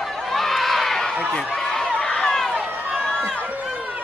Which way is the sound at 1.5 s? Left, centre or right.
Centre.